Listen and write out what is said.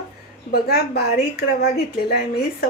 बघा, बारीक रवा घेतलेला आहे मी.